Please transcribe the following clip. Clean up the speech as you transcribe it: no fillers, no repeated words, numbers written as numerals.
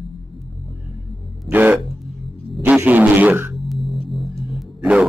De définir le